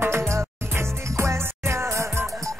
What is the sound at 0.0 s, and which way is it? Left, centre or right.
Music, right.